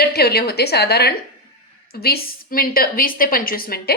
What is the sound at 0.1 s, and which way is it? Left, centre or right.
A woman's voice, left.